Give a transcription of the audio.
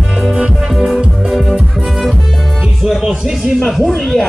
Y su hermosísima Julia.